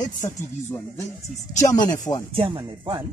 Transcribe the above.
Let's start with this one. This is Chairman F1. Chairman F1.